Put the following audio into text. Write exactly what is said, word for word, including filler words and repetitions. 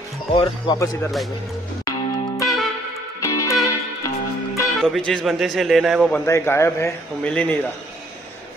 और वापस इधर लाएंगे। तो अभी जिस बंदे से लेना है वो बंदा एक गायब है, वो मिल ही नहीं रहा।